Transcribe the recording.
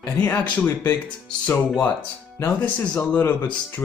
And he actually picked So What. Now this is a little bit strange.